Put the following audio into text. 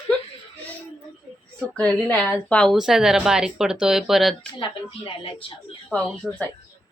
सुकली नाही. आज पाऊस आहे, जरा बारीक पडतोय परत. चला, आपण फिरायला जाऊया. पाऊसच आहे.